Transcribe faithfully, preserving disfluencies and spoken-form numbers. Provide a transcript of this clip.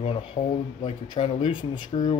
You wanna hold like you're trying to loosen the screw.